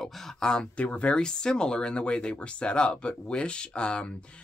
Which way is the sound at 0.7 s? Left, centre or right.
Left.